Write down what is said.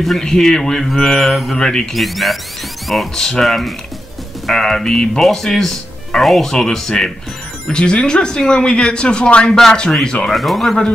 Different here with the Red Echidna, but the bosses are also the same, which is interesting when we get to Flying Battery Zone. I don't know if I do